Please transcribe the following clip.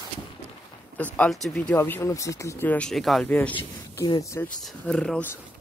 Das alte Video habe ich unabsichtlich gelöscht. Egal, wir gehen jetzt selbst raus.